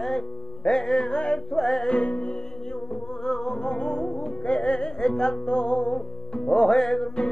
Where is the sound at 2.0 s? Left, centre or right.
Left.